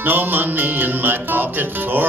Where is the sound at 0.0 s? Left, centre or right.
Right.